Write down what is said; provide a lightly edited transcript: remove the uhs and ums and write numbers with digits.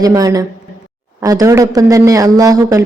കാര്യമാണ്. അതോടൊപ്പം തന്നെ അള്ളാഹു.